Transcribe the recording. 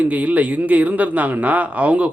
இங்கே இல்லை. இங்கே இருந்திருந்தாங்கன்னா அவங்க